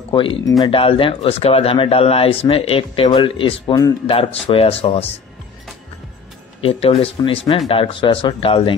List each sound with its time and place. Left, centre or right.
0.1 s speech: centre
6.6 s speech: left